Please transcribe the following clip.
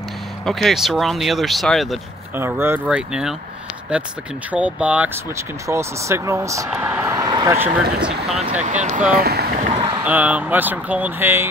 Okay, so we're on the other side of the road right now. That's the control box, which controls the signals. Got your emergency contact info. Western Colonhay